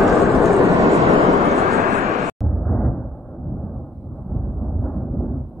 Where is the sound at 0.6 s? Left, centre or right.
Right.